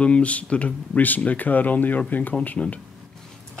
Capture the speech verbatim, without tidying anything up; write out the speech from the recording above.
That have recently occurred on the European continent.